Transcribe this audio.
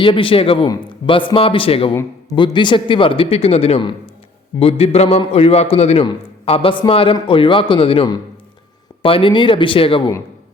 നെയ്യഭിഷേകവും ഭസ്മാഭിഷേകവും ബുദ്ധിശക്തി വർദ്ധിപ്പിക്കുന്നതിനും ബുദ്ധിഭ്രമം ഒഴിവാക്കുന്നതിനും അപസ്മാരം ഒഴിവാക്കുന്നതിനും പനിനീരഭിഷേകവും.